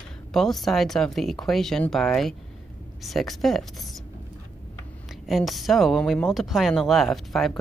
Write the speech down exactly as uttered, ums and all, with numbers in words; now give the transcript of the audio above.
both sides of the equation by six fifths. And so when we multiply on the left, five